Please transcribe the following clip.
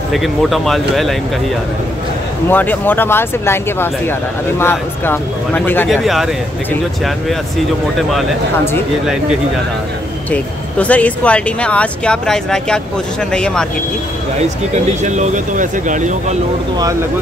लेकिन मोटा माल जो है लाइन का ही आ रहा है। मोटा माल सिर्फ लाइन के पास ही आ रहा है अभी, माल उसका मंडी का भी आ रहे हैं, लेकिन जो 96-80 जो मोटे माल है, हाँ जी, ये लाइन के ही ज़्यादा आ रहे हैं। ठीक, तो सर इस क्वालिटी में आज क्या प्राइस रहा है, क्या पोजीशन रही है मार्केट की? प्राइस की कंडीशन लोगे तो वैसे गाड़ियों का लोड तो आज लगभग।